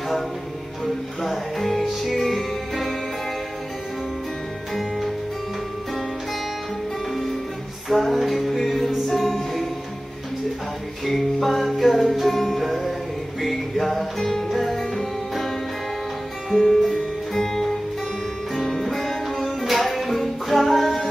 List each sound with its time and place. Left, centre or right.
1.2 s music: centre
4.7 s music: centre
7.9 s music: centre
9.3 s music: centre
11.1 s music: centre
16.4 s music: centre
17.3 s music: centre